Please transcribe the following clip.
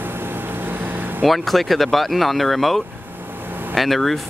One click of the button on the remote and the roof